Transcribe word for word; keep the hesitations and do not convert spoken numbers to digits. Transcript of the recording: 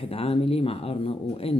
عاملي مع R و N.